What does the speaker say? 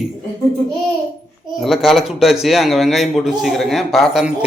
நல்லா களைச்சி விட்டாச்சு. அங்கே வெங்காயம் போட்டு வச்சுக்கிறேங்க. பார்த்தாலும்.